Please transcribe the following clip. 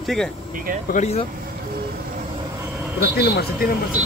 ठीक है, ठीक है, पकड़िए सब। उधर 3 नंबर से, 3 नंबर से।